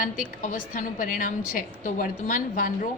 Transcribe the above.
અવસ્થાનું પરિણામ છે? તો વર્તમાન વાનરો.